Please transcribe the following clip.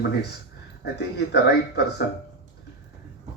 Minutes. I think he's the right person.